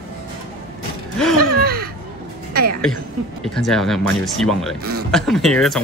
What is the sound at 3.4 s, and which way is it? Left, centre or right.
Speech, centre.